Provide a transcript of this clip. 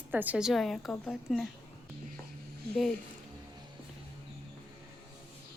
તો છે જો અહીંયા કબાટ ને બેડ.